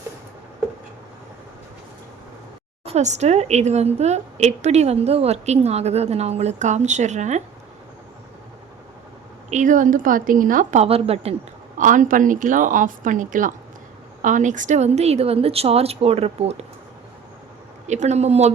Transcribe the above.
First இது வந்து எப்படி வந்து ஒர்க்கிங் ஆகுது அதை நான் உங்களுக்கு காமிச்சிடுறேன். இது வந்து பார்த்திங்கன்னா power button, on பண்ணிக்கலாம், ஆஃப் பண்ணிக்கலாம். நெக்ஸ்ட்டு வந்து இது வந்து சார்ஜ் போடுற போர்ட். இப்போ நம்ம